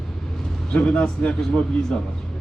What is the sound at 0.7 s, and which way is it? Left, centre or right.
Speech, left.